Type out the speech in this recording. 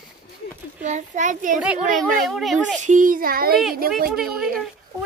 ꯉꯁꯥꯏ ꯎꯔꯦ, ꯎꯔꯦ, ꯎꯔꯦ, ꯎꯔꯦ, ꯎꯔꯦ꯫ ꯁꯤ ꯆꯥ ꯂꯩꯗꯣꯏꯅꯦ ꯑꯩꯈꯣꯏꯗꯤ꯫ ꯎꯔꯦ, ꯎꯔꯦ, ꯎꯔꯦ꯫